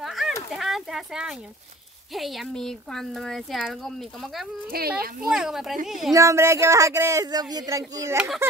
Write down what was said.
Antes, hace años. Hey, a mí cuando me decía algo, a mí como que me fuego me prendía. No, hombre, ¿qué vas a creer eso? Bien tranquila.